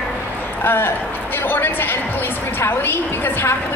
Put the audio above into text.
In order to end police brutality, because half of the